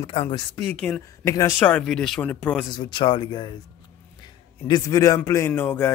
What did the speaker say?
Angle speaking, making a short video showing the process with Charlie, guys. In this video I'm playing now, guys.